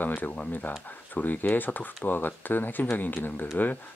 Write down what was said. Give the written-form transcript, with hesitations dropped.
제공합니다. 조리개, 셔터 속도와 같은 핵심적인 기능들을